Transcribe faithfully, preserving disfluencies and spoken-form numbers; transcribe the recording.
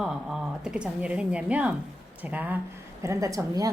어, 어떻게 정리를 했냐면 제가 베란다 정리한